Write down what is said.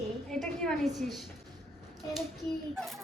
এটা কি বানিয়েছিস? এটা কি?